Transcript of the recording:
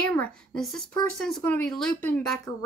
Camera. This person's going to be looping back around.